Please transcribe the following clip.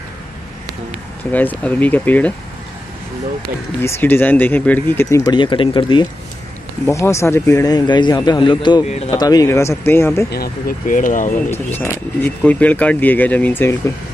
तो गाइस अरबी का पेड़ है, इसकी डिज़ाइन देखें पेड़ की कितनी बढ़िया कटिंग कर दी है। बहुत सारे पेड़ हैं गाइस यहाँ पे, हम लोग तो पता भी नहीं लगा सकते हैं यहाँ पे। यहाँ पे कोई पेड़ रहा होगा, देखिए। अच्छा, ये कोई पेड़ काट दिया गया ज़मीन से बिल्कुल।